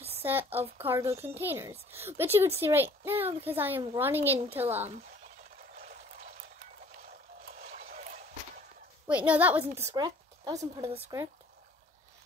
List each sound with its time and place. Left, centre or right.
0.2 s a child's voice: centre
5.8 s pour: right
7.5 s a sound: right
9.0 s a child's voice: centre